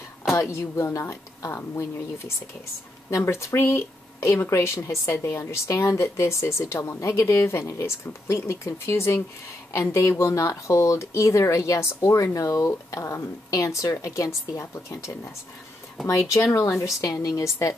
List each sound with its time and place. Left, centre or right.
0.3 s speech: left